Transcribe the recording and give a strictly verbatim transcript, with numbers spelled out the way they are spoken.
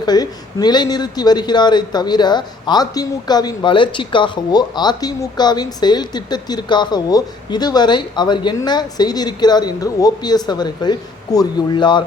நிலைநிறுத்தி வருகிறாரே தவிர அதிமுகவின் வளர்ச்சிக்காகவோ அதிமுகவின் செயல் திட்டத்திற்காகவோ இதுவரை அவர் என்ன செய்திருக்கிறார் என்று ஓபிஎஸ் அவர்கள் கூறியுள்ளார்.